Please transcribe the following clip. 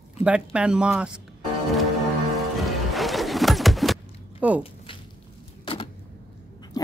Batman mask. Oh.